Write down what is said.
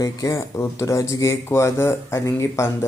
ഋതുരാജ് ഗെയ്ക്വാദ് അല്ലെങ്കിൽ പന്ത്.